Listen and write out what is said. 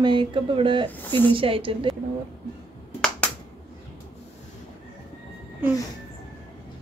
Makeup ഇവിടെ finish ആയിട്ടുണ്ട്.